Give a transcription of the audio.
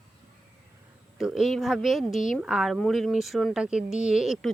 তো এইভাবে ডিম আর মুড়ির মিশ্রণটাকে দিয়ে একটু